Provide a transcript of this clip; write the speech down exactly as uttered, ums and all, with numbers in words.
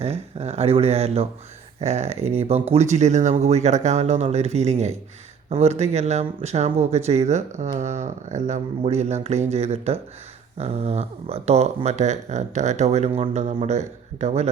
അടിപൊളിയായല്ലോ, ഇനിയിപ്പം കുളിച്ചില്ലെങ്കിലും നമുക്ക് പോയി കിടക്കാമല്ലോ എന്നുള്ളൊരു ഫീലിംഗായി. വൃത്തിക്കെല്ലാം ഷാമ്പു ഒക്കെ ചെയ്ത് എല്ലാം മുടിയെല്ലാം ക്ലീൻ ചെയ്തിട്ട് മറ്റേ ടവലും കൊണ്ട് നമ്മുടെ ടവൽ.